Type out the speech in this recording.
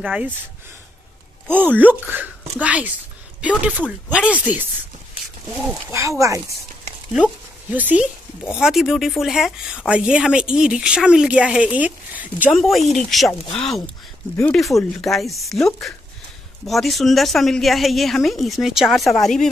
Guys, oh look guys, beautiful, what is this? Oh wow guys, look, you see, बहुत ही beautiful है। और ये हमें ई रिक्शा मिल गया है, एक jumbo e rickshaw. Wow beautiful guys, look, बहुत ही सुंदर सा मिल गया है ये हमें। इसमें 4 सवारी भी।